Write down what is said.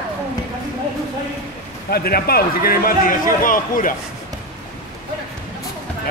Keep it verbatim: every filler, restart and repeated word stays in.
Ah, te la apago si querés, Mati, así juega oscura.